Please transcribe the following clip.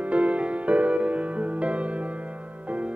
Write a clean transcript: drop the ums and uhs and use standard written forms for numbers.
(no speech)